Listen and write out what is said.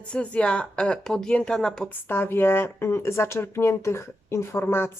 Decyzja podjęta na podstawie zaczerpniętych informacji.